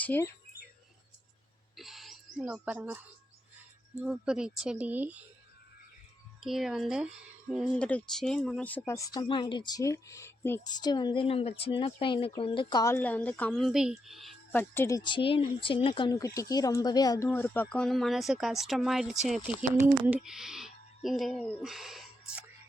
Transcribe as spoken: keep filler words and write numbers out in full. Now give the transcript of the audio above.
இதோ பாருங்கள், ப்ளூபெர்ரி செடி கீழே வந்து விழுந்துடுச்சு. மனசு கஷ்டமாயிடுச்சு. நெக்ஸ்ட்டு வந்து நம்ம சின்ன பையனுக்கு வந்து காலில் வந்து கம்பி பட்டுடுச்சு. நம்ம சின்ன கன்றுக்குட்டிக்கு ரொம்பவே அதுவும் ஒரு பக்கம் வந்து மனசு கஷ்டமாயிடுச்சு. நேற்று ஈவினிங் வந்து இந்த.